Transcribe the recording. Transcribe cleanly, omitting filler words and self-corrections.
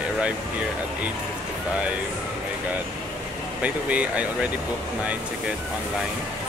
I arrived here at 8:55. Oh my god. By the way, I already booked my ticket online.